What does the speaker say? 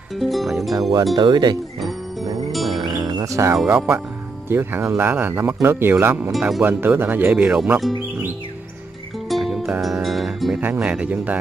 Mà chúng ta quên tưới đi, nắng mà nó xào gốc á, chiếu thẳng lên lá là nó mất nước nhiều lắm, chúng ta quên tưới là nó dễ bị rụng lắm. Chúng ta mấy tháng này thì chúng ta.